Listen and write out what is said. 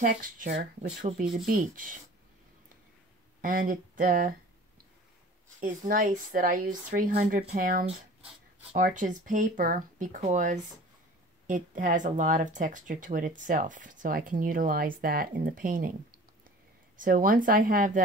Texture, which will be the beach. And it is nice that I use 300-pound Arches paper because it has a lot of texture to it itself, so I can utilize that in the painting. So once I have that